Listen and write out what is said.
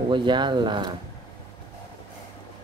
Với giá là.